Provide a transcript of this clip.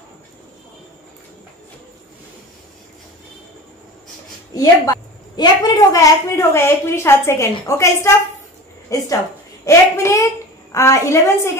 ये 1 मिनट हो गया, 1 मिनट हो गया, 1 minute 7 second. Okay stop stop. 1 minute 11 second.